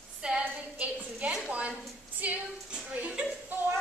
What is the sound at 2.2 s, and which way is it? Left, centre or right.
Female singing, right.